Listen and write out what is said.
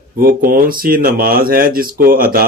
वो कौन सी नमाज है जिसको अदा